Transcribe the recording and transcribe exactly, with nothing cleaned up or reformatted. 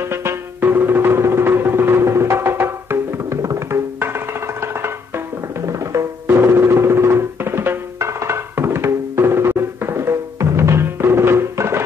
(no speech)